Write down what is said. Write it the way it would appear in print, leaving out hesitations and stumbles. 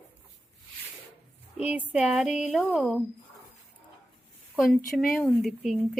ఈ శారీలో కొంచెమే ఉంది పింక్.